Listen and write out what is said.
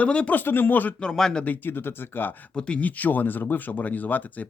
Вони просто не можуть нормально дійти до ТЦК, бо ти нічого не зробив, щоб організувати цей.